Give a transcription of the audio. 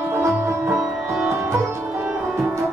(no speech)